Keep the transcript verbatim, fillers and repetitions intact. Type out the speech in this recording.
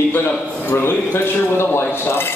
He'd been a relief pitcher with the White Sox.